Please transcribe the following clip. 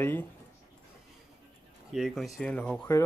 Ahí y ahí coinciden los agujeros.